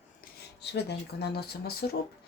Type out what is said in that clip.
Швиденько наносимо сироп.